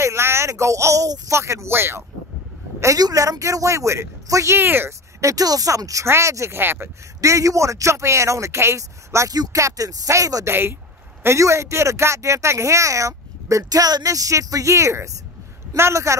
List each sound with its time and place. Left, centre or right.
0.0 s speech: right
1.3 s speech: right
3.0 s speech: right
5.2 s speech: right
6.0 s speech: right
7.2 s speech: right
9.3 s speech: right
10.4 s speech: right
11.2 s speech: right